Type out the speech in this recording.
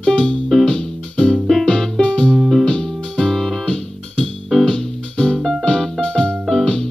(no speech)